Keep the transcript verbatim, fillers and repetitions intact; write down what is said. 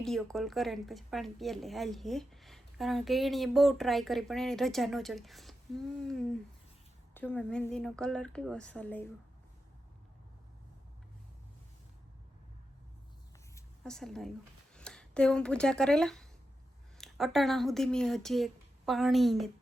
Video call કરે ને પછી પાણી પીએ લે હાલ હે, કારણ કે એણે બહુ ટ્રાય કરી પણ એની રજા ન ચડી. હમ જો મેં મહેંદીનો કલર કેવો અસલ આવ્યો, અસલ આવ્યો. તો હું પૂજા કરેલા અટાણા સુધી મેં હજી એક પાણી.